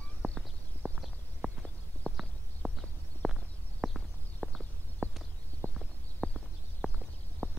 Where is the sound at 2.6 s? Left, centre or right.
Centre.